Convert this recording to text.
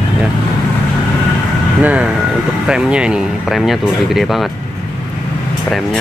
Ya. Nah, untuk premnya ini, premnya tuh lebih gede banget. Premnya.